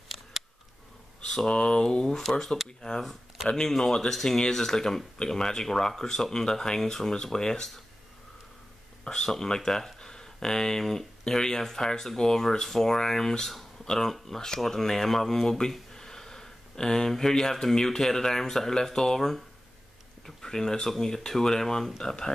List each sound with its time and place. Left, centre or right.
1.2 s speech: centre
2.2 s speech: centre
3.4 s speech: centre
9.0 s speech: centre